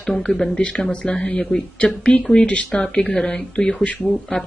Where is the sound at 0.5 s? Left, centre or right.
Left.